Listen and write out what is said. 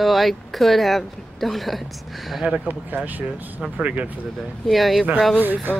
I could have donuts. I had a couple cashews. I'm pretty good for the day. Yeah, you're probably fine.